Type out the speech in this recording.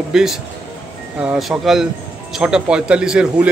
24 সকাল 6:45-এর হুল।